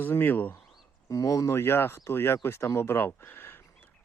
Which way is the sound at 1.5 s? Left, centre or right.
Left.